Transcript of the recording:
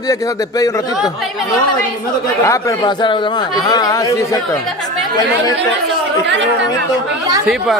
Día quizás despede un ratito. Ah, pero para hacer algo más. Ajá, sí, es cierto. Sí, para.